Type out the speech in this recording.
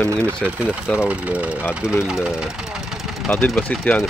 من قيمة سنتين اخترعوا عدلوا تعديل بسيط يعني.